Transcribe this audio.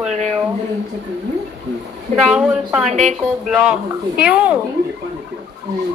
बोल रहे हो? राहुल पांडे को ब्लॉक क्यों?